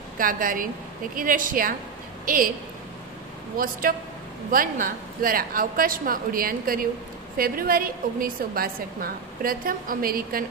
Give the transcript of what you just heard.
ગાગારિન, એટલે કે રશિયા, એ વોસ્ટોક 1માં દ્વારા અવકાશમાં ઉડ્ડયન કર્યું. ફેબ્રુઆરી 1962માં પ્રથમ અમેરિકન.